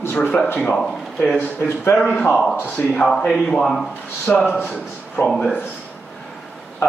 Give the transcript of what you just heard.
Was reflecting on is it's very hard to see how anyone surfaces from this.